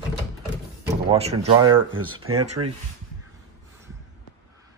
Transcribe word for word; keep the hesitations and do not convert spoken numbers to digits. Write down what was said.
The washer and dryer is pantry.